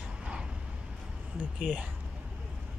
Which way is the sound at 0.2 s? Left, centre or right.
Centre.